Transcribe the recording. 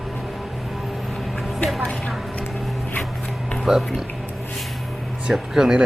เสียบบัตรค่ะ ปึ๊บ เสียบเครื่องนี้เลย